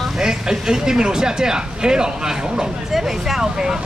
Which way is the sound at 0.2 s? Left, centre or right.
Centre.